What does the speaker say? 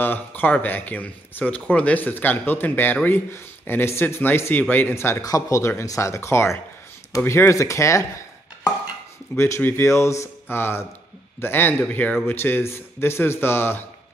Car vacuum. So it's cordless, it's got a built-in battery, and it sits nicely right inside a cup holder inside the car. Over here is a cap, which reveals the end over here, which is, this is the